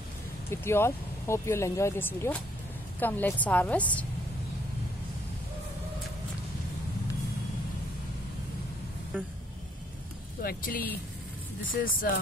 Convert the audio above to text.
With you all. Hope you'll enjoy this video. Come, let's harvest. So actually this is